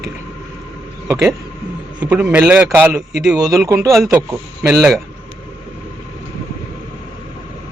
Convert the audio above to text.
Okay, ఇప్పుడు మెల్లగా కాలు ఇది వదులుకుంటూ అది తొక్కు మెల్లగా.